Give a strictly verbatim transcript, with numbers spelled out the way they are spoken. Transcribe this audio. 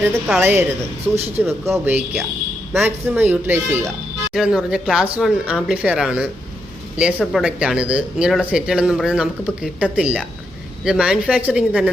ഇത് കളയരുത്, സൂക്ഷിച്ച് വെക്കുക, ഉപയോഗിക്കുക, മാക്സിമം യൂട്ടിലൈസ് ചെയ്യുക. എന്ന് പറഞ്ഞാൽ class one amplifier ആണ്, ലേസർ പ്രൊഡക്റ്റ് ആണിത്. ഇങ്ങനെയുള്ള സെറ്റുകളെന്നും പറഞ്ഞാൽ നമുക്കിപ്പോൾ കിട്ടത്തില്ല. ഇത് മാനുഫാക്ചറിങ് തന്നെ.